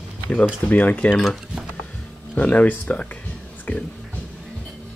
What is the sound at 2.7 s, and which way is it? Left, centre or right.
Cutlery, left.